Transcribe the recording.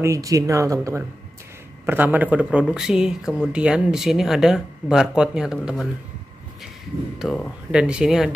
Original teman-teman. Pertama ada kode produksi, kemudian di sini ada barcode-nya teman-teman. Tuh, dan di sini ada.